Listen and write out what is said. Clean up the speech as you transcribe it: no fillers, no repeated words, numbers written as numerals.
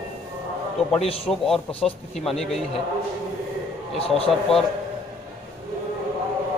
तो बड़ी शुभ और प्रशस्त तिथि मानी गई है। इस अवसर पर।